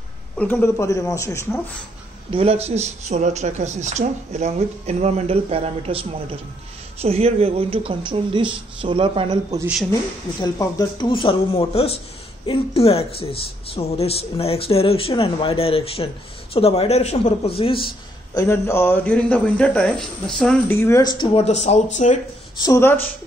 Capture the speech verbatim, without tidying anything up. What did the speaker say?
Welcome to the project demonstration of dual axis solar tracker system along with environmental parameters monitoring. So here we are going to control this solar panel positioning with help of the two servo motors in two axes. So this in x direction and y direction. So the y direction purpose is in a, uh, during the winter times the sun deviates toward the south side so that